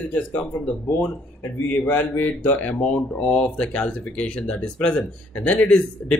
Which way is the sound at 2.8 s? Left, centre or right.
Left.